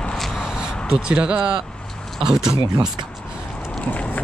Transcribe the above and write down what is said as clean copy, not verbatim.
どちらが合うと思いますか？